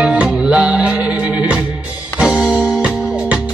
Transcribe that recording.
Life.